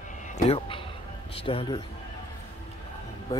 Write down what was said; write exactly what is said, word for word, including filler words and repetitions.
Yep, standard.